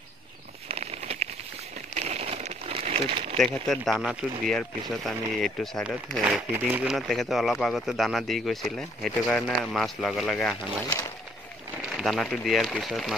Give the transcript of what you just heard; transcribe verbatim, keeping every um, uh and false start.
তো তেখেতে দানাটো দিয়াৰ পিছত আমি এইটো ছাইডত ফিডিং জোনত তেখেতে অলপ আগতে দানা দি গৈছিলে, সেইটো কাৰণে মাছ লগে লগে অহা নাই। দানাটো দিয়াৰ পিছত।